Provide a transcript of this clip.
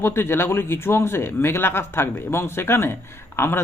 জেলাগুলির কিছু অংশে মেঘলা আকাশ থাকবে এবং সেখানে আমরা।